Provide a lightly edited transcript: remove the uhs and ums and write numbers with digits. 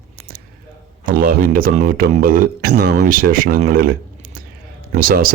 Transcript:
അള്ളാഹുവിന്റെ 99 നാമവിശേഷണങ്ങളിൽ.